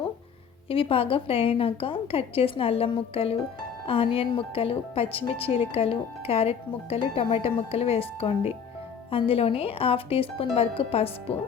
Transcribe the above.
ఇవి బాగా ఫ్రై అయినాక కట్ చేసిన అల్లం ముక్కలు, ఆనియన్ ముక్కలు, పచ్చిమిర్చి చీలికలు, క్యారెట్ ముక్కలు, టమాటా ముక్కలు వేసుకోండి. అందులోనే half tea spoon వరకు పసుపు.